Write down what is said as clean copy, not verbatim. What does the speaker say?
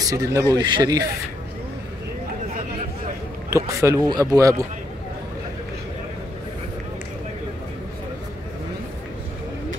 المسجد النبوي الشريف تقفل أبوابه.